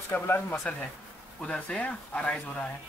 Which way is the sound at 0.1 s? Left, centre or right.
Left.